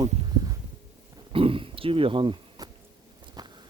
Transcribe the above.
집이 한